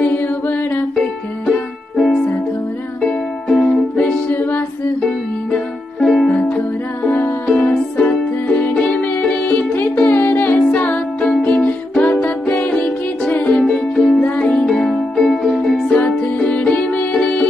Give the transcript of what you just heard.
यो बड़ा फिकरा सा थोड़ा विश्वास हुई ना थोड़ा। साथनी मिली थी तेरे साथों की बात तेरी की छेबी लाई ना। साथनी मिली।